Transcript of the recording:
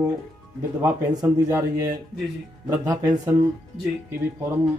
विधवा पेंशन दी जा रही है। जी जी। वृद्धा पेंशन जी की भी फॉर्म।